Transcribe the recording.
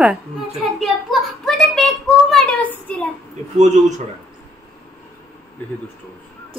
ପୁଅ ତ ବେକୁ ମାଡ଼ି ବସିଥିଲା। ଏ ପୁଅ ଯୋଗୁ ଛଡ଼ା ଦେଖି ଦୁଷ୍ଟ।